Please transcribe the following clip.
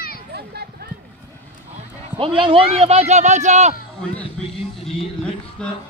Komm Jan, hol dir weiter, weiter! Und es beginnt die letzte.